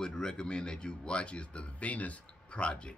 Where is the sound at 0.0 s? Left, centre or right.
Centre.